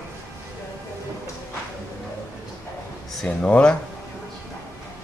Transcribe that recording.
Cenoura.